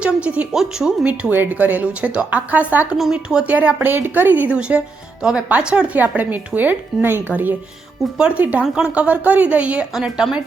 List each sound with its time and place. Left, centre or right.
0.0 s a sound: centre
0.5 s a woman's voice: centre
1.0 s a woman's voice: centre
3.0 s a woman's voice: centre
3.4 s a woman's voice: right
9.9 s a woman's voice: centre